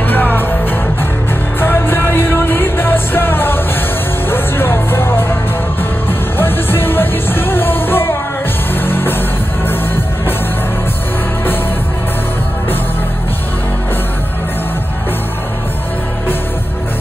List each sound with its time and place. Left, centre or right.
0.1 s music: left
1.6 s music: left